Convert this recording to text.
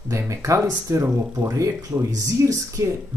Da je Mekalisterovo poreklo iz Irske.